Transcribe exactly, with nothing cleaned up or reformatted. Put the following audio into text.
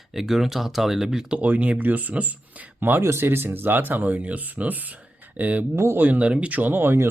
E, görüntü hatalarıyla birlikte oynayabiliyorsunuz. Mario serisini zaten oynuyorsunuz. E, bu oyunların birçoğunu oynuyorsunuz.